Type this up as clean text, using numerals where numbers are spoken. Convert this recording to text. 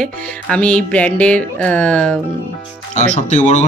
আমি এই ব্র্যান্ডের। আর সব থেকে বড়।